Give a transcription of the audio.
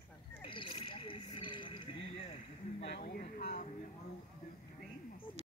3 years. This is my oldest.